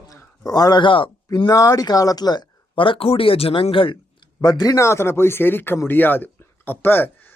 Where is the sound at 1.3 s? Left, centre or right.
Left.